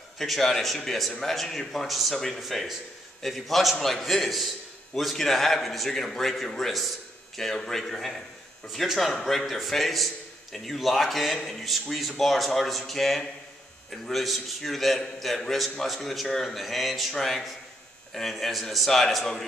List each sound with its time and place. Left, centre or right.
0.2 s speech: centre